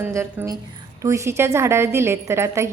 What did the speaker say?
जर तुम्ही तुळशीच्या झाडाला दिले तर आता.